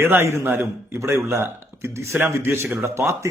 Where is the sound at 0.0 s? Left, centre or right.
Right.